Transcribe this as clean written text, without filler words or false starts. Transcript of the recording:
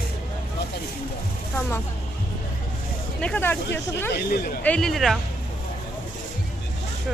Tamam. Ne kadardı fiyatı bunun? 50 lira. 50 lira.